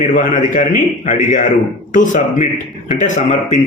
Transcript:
నిర్వహణ అధికారిని అడిగారు. టు సబ్మిట్ అంటే సమర్పించ.